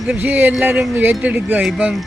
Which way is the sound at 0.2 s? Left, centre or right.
Right.